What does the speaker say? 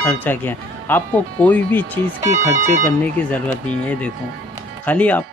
खर्चा किया है। आपको कोई भी चीज़ की खर्चे करने की ज़रूरत नहीं है। ये देखो, खाली आप।